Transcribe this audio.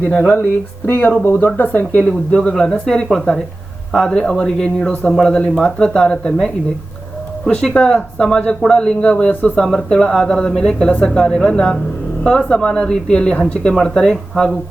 ದಿನಗಳಲ್ಲಿ ಸ್ತ್ರೀಯರು ಬಹುದೊಡ್ಡ ಸಂಖ್ಯೆಯಲ್ಲಿ ಉದ್ಯೋಗಗಳನ್ನು ಸೇರಿಕೊಳ್ತಾರೆ. ಆದರೆ ಅವರಿಗೆ ನೀಡೋ ಸಂಬಳದಲ್ಲಿ ಮಾತ್ರ ತಾರತಮ್ಯ ಇದೆ. ಕೃಷಿಕ ಸಮಾಜ ಕೂಡ ಲಿಂಗ, ವಯಸ್ಸು, ಸಾಮರ್ಥ್ಯಗಳ ಆಧಾರದ ಮೇಲೆ ಕೆಲಸ ಕಾರ್ಯಗಳನ್ನು ಅಸಮಾನ ರೀತಿಯಲ್ಲಿ ಹಂಚಿಕೆ ಮಾಡ್ತಾರೆ ಹಾಗೂ.